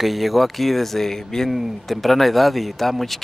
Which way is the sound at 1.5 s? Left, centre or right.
Centre.